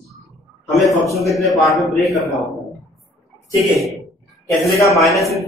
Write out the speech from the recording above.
हमें फंक्शन को इतने पार्ट में ब्रेक करना होता है, ठीक है। कैसे देखा, माइनस।